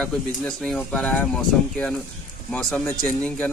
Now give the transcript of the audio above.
कोई बिजनेस नहीं हो पा रहा है। मौसम में चेंजिंग के।